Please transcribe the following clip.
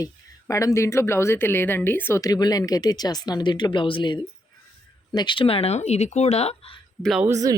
Madam, దీంట్లో blouse అయితే లేదండి. సో 999కి అయితే ఇచ్చేస్తున్నాను. దీంట్లో బ్లౌజ్ లేదు. నెక్స్ట్ మేడం, ఇది కూడా బ్లౌజ్.